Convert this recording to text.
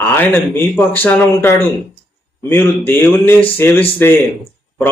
ఆయన మీ పక్షాన ఉంటాడు. మీరు దేవుణ్ణి సేవిస్తే.